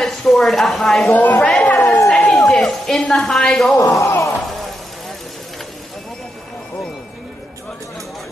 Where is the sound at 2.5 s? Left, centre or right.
Centre.